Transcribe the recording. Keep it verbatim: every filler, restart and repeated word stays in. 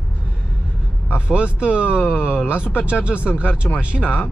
A fost uh, la Supercharger să încarce mașina.